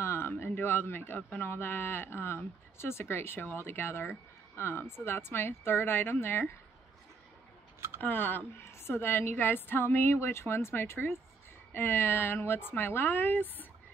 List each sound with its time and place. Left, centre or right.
0.0 s a sound: left
1.3 s speech: left
8.0 s speech: left